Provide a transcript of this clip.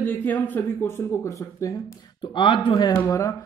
देखिए हम सभी क्वेश्चन को कर सकते हैं। तो आज जो है हमारा